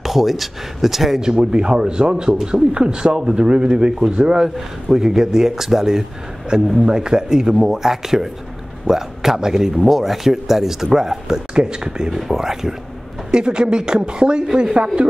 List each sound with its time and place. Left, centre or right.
0.0 s speech: centre
1.2 s a man's voice: right
6.5 s a man's voice: right
11.5 s a man's voice: right
12.1 s speech: centre
13.3 s a man's voice: right